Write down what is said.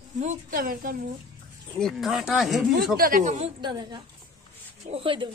মুখটা বের কর, মুখ। এই কাঁটা হেভি শক্ত। মুখটা দেখা, মুখটা দেখা। ওই।